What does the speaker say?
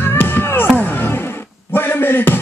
Wait a minute.